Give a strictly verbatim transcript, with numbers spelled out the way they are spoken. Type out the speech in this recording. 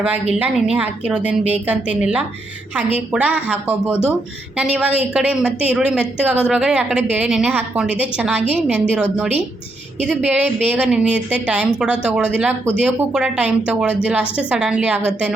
ಪರವಾಗಿಲ್ಲ, ನೆನೆ ಹಾಕಿರೋದೇನು ಬೇಕಂತೇನಿಲ್ಲ, ಹಾಗೆ ಕೂಡ ಹಾಕೋಬೋದು. ನಾನು ಇವಾಗ ಈ ಕಡೆ ಮತ್ತೆ ಈರುಳ್ಳಿ ಮೆತ್ತಗಾಗೋದ್ರೊಳಗಡೆ ಆ ಕಡೆ ಬೇಳೆ ನೆನೆ ಹಾಕ್ಕೊಂಡಿದ್ದೆ, ಚೆನ್ನಾಗಿ ನೆಂದಿರೋದು ನೋಡಿ. ಇದು ಬೇಳೆ ಬೇಗ ನೆನೆಯುತ್ತೆ, ಟೈಮ್ ಕೂಡ ತೊಗೊಳೋದಿಲ್ಲ, ಕುದಿಯೋಕ್ಕೂ ಕೂಡ ಟೈಮ್ ತೊಗೊಳೋದಿಲ್ಲ, ಅಷ್ಟು ಸಡನ್ಲಿ ಆಗುತ್ತೆ.